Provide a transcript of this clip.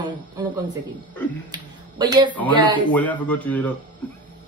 I'm not gonna take it. But yes, guys. I want to look you have to go through it up.